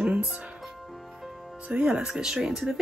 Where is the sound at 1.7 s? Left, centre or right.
Right.